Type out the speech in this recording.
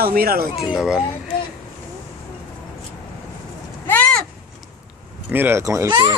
Míralo. Hay que lavarlo. Mira, el que.